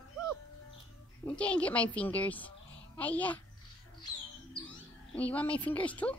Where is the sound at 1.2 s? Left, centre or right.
Centre.